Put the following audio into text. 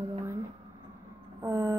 One.